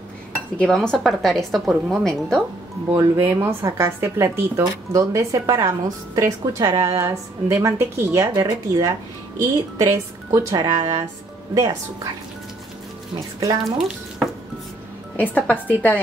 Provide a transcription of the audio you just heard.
Así que vamos a apartar esto por un momento. Volvemos acá a este platito donde separamos 3 cucharadas de mantequilla derretida y 3 cucharadas de azúcar. Mezclamos. Esta pastita de